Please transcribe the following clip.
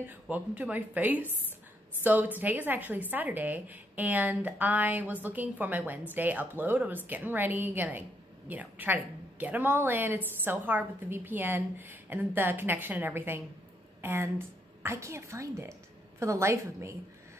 Welcome to my face. So today is actually Saturday, and I was looking for my Wednesday upload. I was getting ready, gonna, try to get them all in. It's so hard with the VPN and the connection and everything. And I can't find it for the life of me.